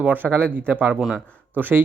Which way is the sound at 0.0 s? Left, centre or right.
Right.